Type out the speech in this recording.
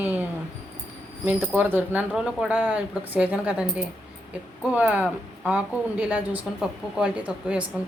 మెంతికూర దొరికిన రోజులు కూడా ఇప్పుడు సీజన్ కదండి, ఎక్కువ ఆకు ఉండేలా చూసుకొని పప్పు క్వాలిటీ తక్కువ వేసుకుని.